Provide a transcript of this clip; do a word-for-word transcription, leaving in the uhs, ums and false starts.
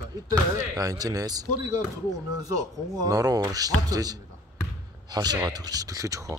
За, энэ чинээс 허리가 들어오면서 공을 нуруу урагшилж хойшоогоо түлхэж өгөх.